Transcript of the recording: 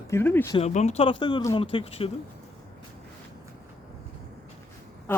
Girdi mi içine? Ben bu tarafta gördüm onu, tek uçuyordu.